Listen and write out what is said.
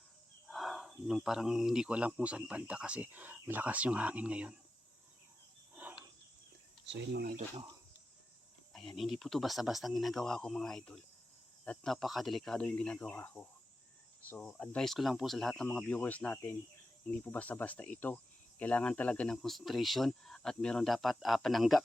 Nung parang hindi ko alam kung saan banda kasi malakas yung hangin ngayon. So yun mga idol, no? Ayan, hindi po to basta-basta ang ginagawa ko mga idol. At napakadelikado yung ginagawa ko. So advice ko lang po sa lahat ng mga viewers natin, hindi po basta-basta ito. Kailangan talaga ng concentration at meron dapat panangga.